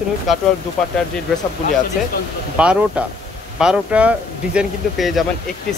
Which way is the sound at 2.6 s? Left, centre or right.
Centre.